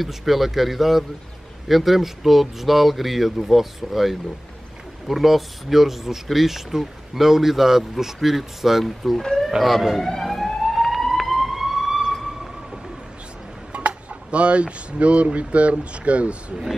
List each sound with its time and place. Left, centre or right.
0.0 s speech: centre
9.6 s emergency vehicle: centre
12.0 s a sound: centre
13.7 s speech: right